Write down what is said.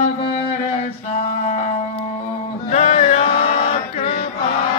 बरसाओ। दया कृपा।